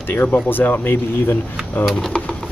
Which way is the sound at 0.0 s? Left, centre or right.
Left.